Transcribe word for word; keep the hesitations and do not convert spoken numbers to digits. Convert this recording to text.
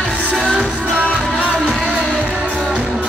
So strong, oh yeah.